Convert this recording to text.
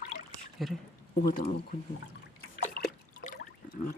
Ere. Угодом окунь.